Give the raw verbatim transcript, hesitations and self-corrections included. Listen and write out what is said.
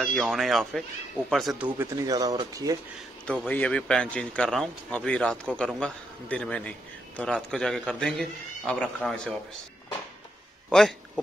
कि ऑन है या ऑफ है। ऊपर से धूप इतनी ज़्यादा हो रखी है, तो भाई अभी प्लान चेंज कर रहा हूँ, अभी रात को करूँगा, दिन में नहीं, तो रात को जाके कर देंगे। अब रख रहा हूँ इसे वापस। ओए।